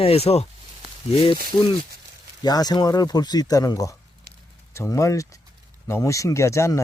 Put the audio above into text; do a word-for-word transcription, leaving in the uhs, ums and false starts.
에서 예쁜 야생화를 볼 수 있다는 거 정말 너무 신기하지 않나요?